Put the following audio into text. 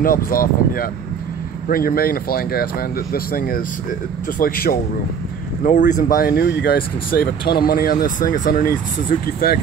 Nubs off them yet. Bring your magnifying glass, man. This thing is just like showroom. No reason buying new. You guys can save a ton of money on this thing. It's underneath Suzuki.